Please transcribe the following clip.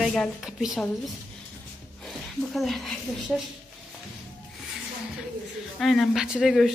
Geldik, kapıyı çalacağız biz. Bu kadar arkadaşlar. Aynen, bahçede görüşürüz.